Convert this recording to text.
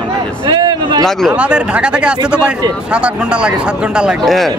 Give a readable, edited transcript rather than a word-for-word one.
লাগলো। আমাদের ঢাকা থেকে আসতে তো ভাই 7-8 ঘন্টা লাগে, 7 ঘন্টা লাগে। হ্যাঁ।